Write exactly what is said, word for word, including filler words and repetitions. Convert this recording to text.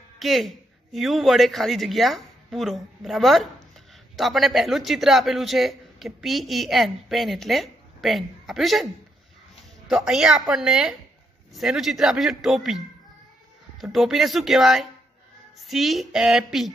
કે યુ વડે ખાલી જગ્યા પૂરો, બરાબર? તો આપણને પહેલું જ ચિત્ર આપેલું છે કે પી E N, pen એટલે પેન આપ્યું છે ને? તો અહીંયા આપણને શેનું ચિત્ર આપ્યું છે? ટોપી. તો ટોપીને શું કહેવાય? C A P.